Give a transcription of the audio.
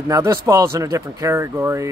Now this falls in a different category.